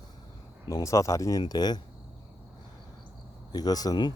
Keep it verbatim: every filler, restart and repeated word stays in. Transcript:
농사 달인인데 이것은.